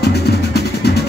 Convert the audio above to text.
(no speech)